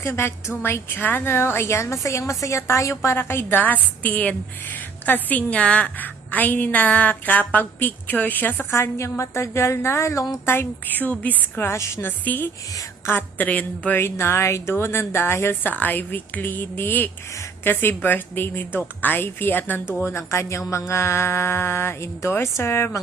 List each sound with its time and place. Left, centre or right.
0.0 s speech: left
3.6 s a woman's voice: left
8.7 s a woman's voice: left
11.7 s a woman's voice: left
14.0 s a woman's voice: left